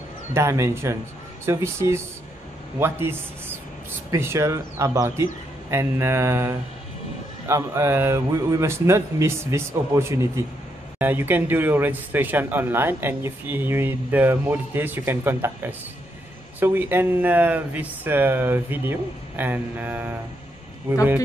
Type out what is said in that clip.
dimensions. So this is what is special about it, and we must not miss this opportunity. You can do your registration online, and if you need more details, you can contact us. So we end this video, and we will